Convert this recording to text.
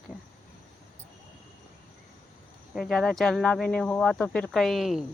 ये ज़्यादा चलना भी नहीं हुआ तो फिर कई।